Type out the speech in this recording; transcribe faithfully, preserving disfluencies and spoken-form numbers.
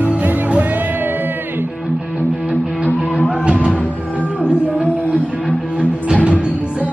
Anyway.